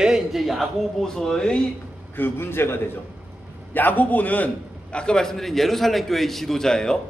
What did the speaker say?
이제 야고보서의 그 문제가 되죠. 야고보는 아까 말씀드린 예루살렘 교회의 지도자예요.